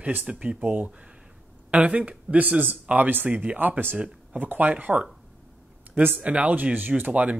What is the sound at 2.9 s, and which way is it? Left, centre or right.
Speech, right.